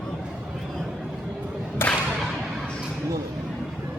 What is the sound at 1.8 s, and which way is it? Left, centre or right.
Whip, left.